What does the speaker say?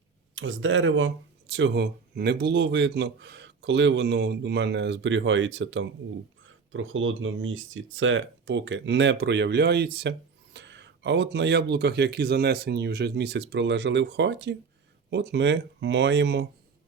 З дерева цього не було видно. Коли воно у мене зберігається там у прохолодному місці, це поки не проявляється. А от на яблуках, які занесені вже з місяць пролежали в хаті, от ми маємо.